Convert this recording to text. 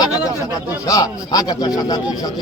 10,200, 10,200।